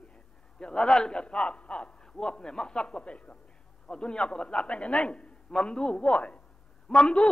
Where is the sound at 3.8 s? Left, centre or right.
Left.